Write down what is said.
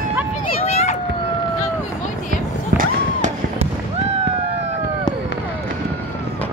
Happy New Year!